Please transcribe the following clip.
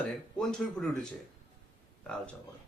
কোন ছবি ফুটে উঠেছে তা আলোচনা করো।